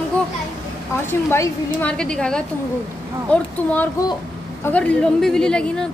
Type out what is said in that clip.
हमको आसिम भाई विली मार के दिखाएगा तुमको। हाँ। और तुम्हारे को अगर लंबी विली लगी ना।